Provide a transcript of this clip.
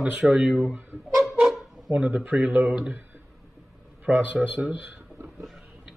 To show you one of the preload processes.